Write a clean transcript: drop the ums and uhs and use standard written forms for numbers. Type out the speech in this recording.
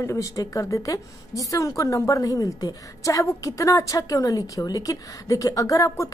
Mistake कर देते हैं जिससे उनको नंबर नहीं मिलते, चाहे वो कितना अच्छा क्यों ना लिखे हो। लेकिन देखिए, अगर आपको